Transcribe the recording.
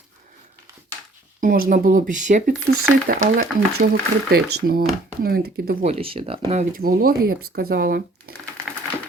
Можна було б іще підсушити, але нічого критичного. Ну, він такий доволі ще, да, навіть вологий, я б сказала.